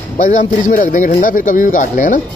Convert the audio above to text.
बस हम फ्रिज में रख देंगे ठंडा, फिर कभी भी काट लेंगे ना।